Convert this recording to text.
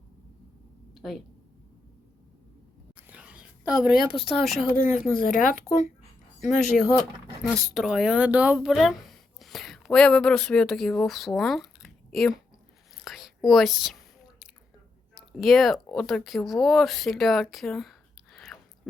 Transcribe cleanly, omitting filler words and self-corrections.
Ой. Добре, я поставив ще годинник на зарядку. Ми ж його настроїли добре. О, я вибрав собі отакий фон. І ось. Є отакі во всілякі.